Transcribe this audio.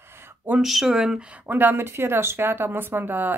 unschön. Und da mit 4 der Schwerter muss man da